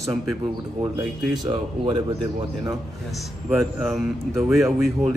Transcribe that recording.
Some people would hold like this or whatever they want, you know. Yes. But the way we hold